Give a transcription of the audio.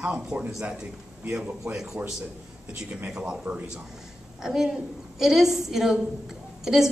How important is that to be able to play a course that you can make a lot of birdies on? I mean, it is, you know, it is.